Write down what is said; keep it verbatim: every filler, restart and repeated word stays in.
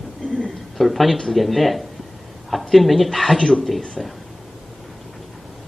돌판이 두 개인데 앞뒷면이 다 기록되어 있어요.